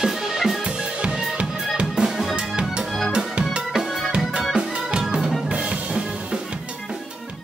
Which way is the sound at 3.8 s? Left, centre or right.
Centre.